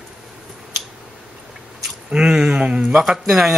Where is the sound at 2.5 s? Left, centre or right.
Right.